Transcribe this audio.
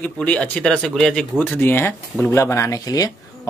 पूरी अच्छी तरह से गुड़िया जी गूंथ दिए हैं गुलगुला बनाने के लिए।